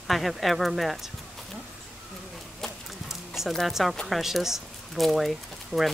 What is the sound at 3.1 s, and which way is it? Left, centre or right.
Music, centre.